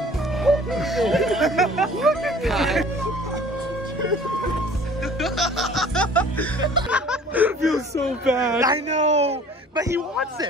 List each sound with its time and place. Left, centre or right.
0.4 s music: centre
5.2 s music: centre
6.9 s snicker: centre
8.3 s a man's voice: centre